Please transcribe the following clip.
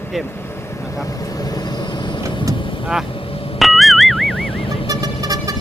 เข้มนะครับ อ่ะ